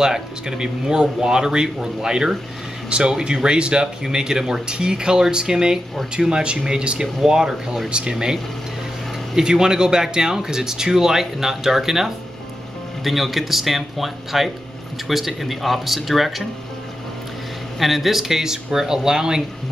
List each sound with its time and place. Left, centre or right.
0.0 s speech: centre
17.7 s speech: centre